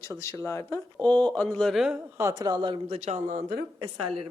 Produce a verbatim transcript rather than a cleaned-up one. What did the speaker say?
Çalışırlardı. O anıları hatıralarımda canlandırıp eserlerimde.